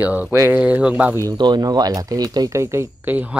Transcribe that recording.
Ở quê hương Ba Vì chúng tôi nó gọi là cây hoa.